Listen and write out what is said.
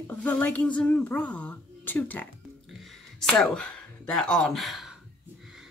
The leggings and bra 2-tech. So they're on.